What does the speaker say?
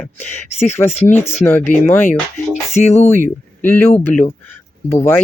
Всіх вас міцно обіймаю, цілую, люблю. Бувайте!